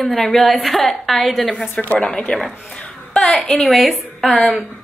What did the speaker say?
And then I realized that I didn't press record on my camera. But anyways,